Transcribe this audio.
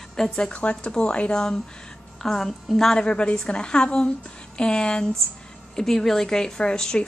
That's a collectible item. Not everybody's going to have them, and it'd be really great for a Street